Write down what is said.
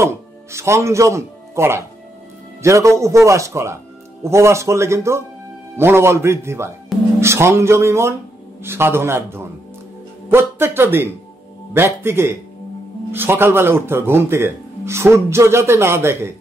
সংযম করা, যেরকম উপবাস করা, উপবাস করলে কিন্তু মনোবল বৃদ্ধি পায়। সংযমী মন সাধনার ধন। প্রত্যেকটা দিন ব্যক্তিকে সকালবেলা উঠতে হবে ঘুম থেকে, সূর্য যাতে না দেখে।